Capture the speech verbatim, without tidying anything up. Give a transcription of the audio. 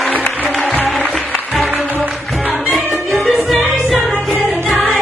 I made a few mistakes and I can't deny.